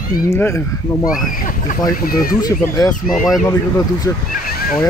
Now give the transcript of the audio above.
Ne, nochmal, jetzt war ich unter der Dusche. Beim ersten Mal war ich noch nicht unter der Dusche. Aber